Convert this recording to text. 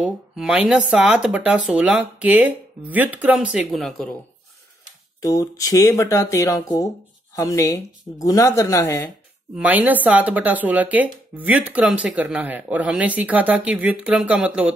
-7/16 के व्युत्क्रम से गुना करो। तो 6/13 को हमने गुना करना है -7/16 के व्युत्क्रम से करना है। और हमने सीखा था कि व्युत्क्रम का मतलब।